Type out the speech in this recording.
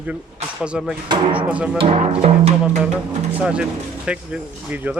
Bugün kuş pazarına gittim. Kuş pazarına gittiğim zamanlarda sadece tek bir videoda.